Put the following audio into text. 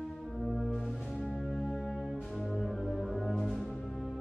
(no speech)